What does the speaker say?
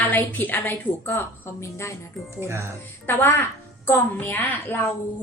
อะไรผิดอะไรถูกก็คอมเมนต์ได้นะทุกคน ครับ แต่ว่ากล่องเนี้ยเรา